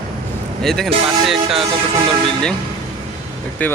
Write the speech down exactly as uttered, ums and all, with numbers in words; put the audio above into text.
এই দেখেন পাশে একটা কত সুন্দর বিল্ডিং দেখতেই।